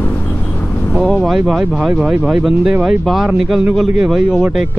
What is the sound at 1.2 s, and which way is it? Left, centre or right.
Speech, centre.